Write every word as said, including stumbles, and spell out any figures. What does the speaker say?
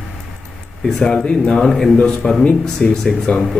These are the non-endospermic seeds example.